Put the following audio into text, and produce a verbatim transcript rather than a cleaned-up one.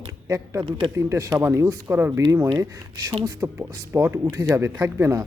একটা, দুটা, তিনটে সাবান ইউজ করার বিনিময়ে সমস্ত স্পট উঠে যাবে, থাকবে না।